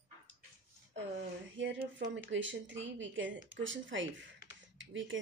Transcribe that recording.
Here from equation 3 we can, equation 5 we can.